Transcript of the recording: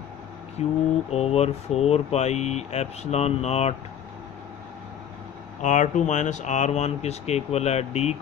Q over 4 pi epsilon naught R2 minus R1 किसके equal है? D.